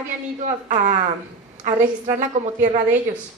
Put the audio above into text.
Habían ido a registrarla como tierra de ellos.